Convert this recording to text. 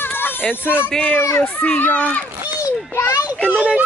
Until then, we'll see y'all in the next.